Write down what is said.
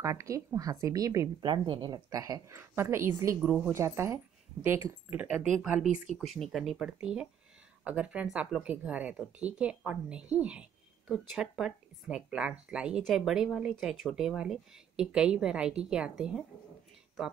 काट के वहाँ से भी ये बेबी प्लांट देने लगता है, मतलब ईजिली ग्रो हो जाता है। देखभाल भी इसकी कुछ नहीं करनी पड़ती है। अगर फ्रेंड्स आप लोग के घर है तो ठीक है, और नहीं है तो झटपट स्नेक प्लांट्स लाइए, चाहे बड़े वाले चाहे छोटे वाले। ये कई वैरायटी के आते हैं, तो आप।